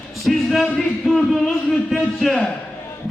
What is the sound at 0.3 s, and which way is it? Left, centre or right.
A man's voice, centre.